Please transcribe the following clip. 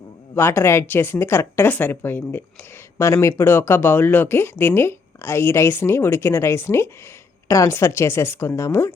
Water add చేసింది కరెక్ట్గా సరిపోయింది. మనం ఇప్పుడు ఒక బౌల్లోకి దీన్ని, ఈ రైస్ని, ఉడికిన రైస్ని ట్రాన్స్ఫర్ చేసేసుకుందాము.